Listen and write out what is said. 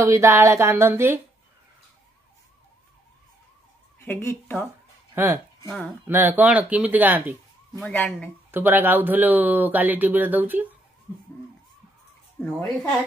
ବିଦାବେଳେ କାନ୍ଦନ୍ତି। ସେ ଗୀତ। ହଁ। ନା କଣ କେମିତି ଗାଆନ୍ତି? ମୁଁ ଜାଣିନି। ତୁ ପରା ଗାଉଥିଲୁ କାଲି, ଟିଭିରେ ଦଉଛି। ନଳି।